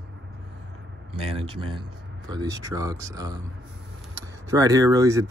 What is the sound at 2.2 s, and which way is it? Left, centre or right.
Speech, centre.